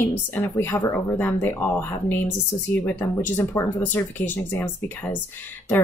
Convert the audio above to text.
And if we hover over them, they all have names associated with them, which is important for the certification exams because